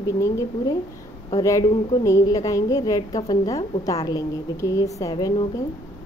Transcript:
बिनेंगे पूरे और रेड ऊन को नहीं लगाएंगे, रेड का फंदा उतार लेंगे। देखिए ये 7 हो गए।